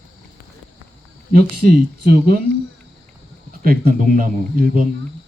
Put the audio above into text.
역시 이쪽은 아까 얘기했던 녹나무 1번.